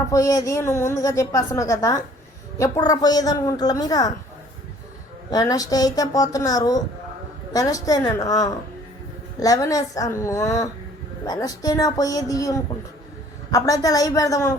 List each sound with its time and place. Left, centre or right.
0.1 s a woman's voice: centre
5.3 s a woman's voice: centre